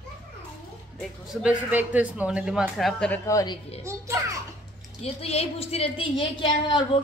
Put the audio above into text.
देखो सुबह सुबह एक तो स्नो ने दिमाग खराब कर रखा और एक ये तो यही पूछती रहती है ये क्या है और वो।